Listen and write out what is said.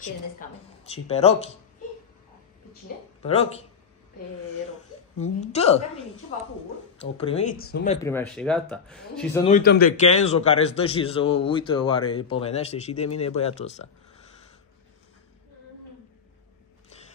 Și pe rochii. Pe cine? Pe rochii. Pe rochii? Da. A primit ceva bun. O primit, nu mai primește, gata. Și să nu uităm de Kenzo care stă și se uită, oare pomenește și de mine băiatul ăsta.